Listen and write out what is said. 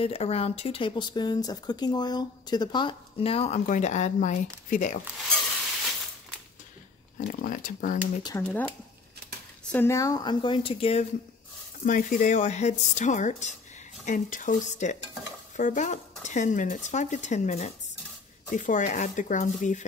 Around 2 tablespoons of cooking oil to the pot. Now I'm going to add my fideo. I didn't want it to burn. Let me turn it up. So now I'm going to give my fideo a head start and toast it for about 10 minutes, 5 to 10 minutes, before I add the ground beef.